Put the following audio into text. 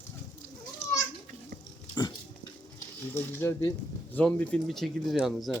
Burada güzel bir zombi filmi çekilir yalnız ha.